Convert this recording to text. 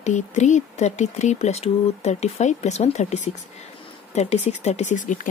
33, 33 plus 2 35 plus 1 36, 36 36 get.